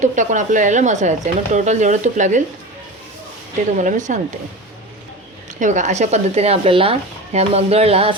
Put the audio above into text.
तूप टाकून आपल्याला याला मसाळायचं आहे. मग टोटल जेवढं तूप लागेल ते तुम्हाला मी सांगते. हे बघा, अशा पद्धतीने आपल्याला ह्या मगदळला.